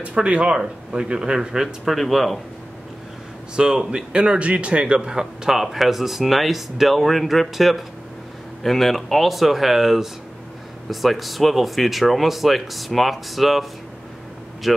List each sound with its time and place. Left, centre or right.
0.0 s speech: right
1.9 s speech: centre
3.5 s speech: centre